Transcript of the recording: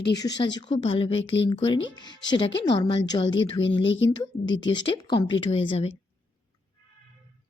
টিস্যুর সাহায্যে খুব ভালোভাবে ক্লিন করে নিয়ে সেটাকে নর্মাল জল দিয়ে ধুয়ে নিলেই কিন্তু দ্বিতীয় স্টেপ কমপ্লিট হয়ে যাবে।